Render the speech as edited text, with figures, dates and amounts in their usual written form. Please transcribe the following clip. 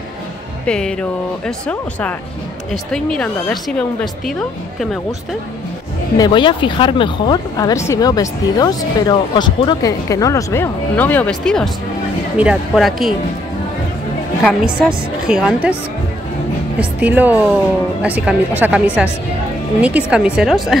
Pero eso, o sea, estoy mirando a ver si veo un vestido que me guste. Me voy a fijar mejor a ver si veo vestidos, pero os juro que no los veo, no veo vestidos. Mirad, por aquí, camisas gigantes, estilo así, o sea, camisas, nikis camiseros.